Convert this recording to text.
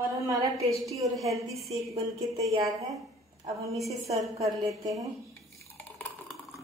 और हमारा टेस्टी और हेल्दी शेक बनके तैयार है। अब हम इसे सर्व कर लेते हैं।